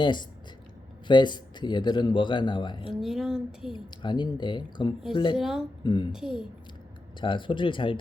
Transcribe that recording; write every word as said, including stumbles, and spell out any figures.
Nest, vest 얘들은 뭐가 나와요? N이랑 T. 아닌데. 그럼 flat S랑 음. T. 자, 소리를 잘.